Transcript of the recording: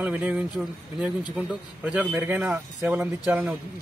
వినియోగించుకుంటూ ప్రజలకు మెరుగైన సేవలు అందించాలనే.